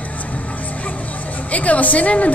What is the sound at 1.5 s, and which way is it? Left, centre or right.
Speech, left.